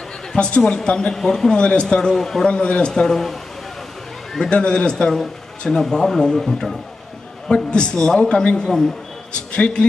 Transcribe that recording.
First వాళ్ళ తండ్రి కొడుకును వదిలేస్తాడు, కోడలను వదిలేస్తాడు, బిడ్డను వదిలేస్తాడు, చిన్న బాబును వదులుకుంటాడు. But this love coming from straightly.